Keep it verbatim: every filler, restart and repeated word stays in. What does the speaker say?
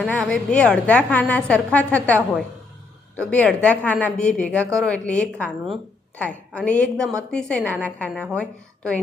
હવે બે અડધા ખાના સરખા થતા હોય તો બે અડધા ખાના બે ભેગા કરો એટલે એક ખાનું થાય, અને એકદમ અતિશય નાના ખાના હોય તો.